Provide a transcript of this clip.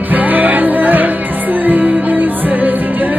All I have to sleep is.